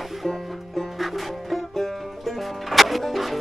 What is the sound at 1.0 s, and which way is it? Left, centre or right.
Music, centre.